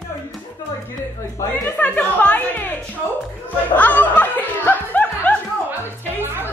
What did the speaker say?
No, you just have to like get it, like bite it. You just have to bite it. Choke? Like, oh my god. I was tasting.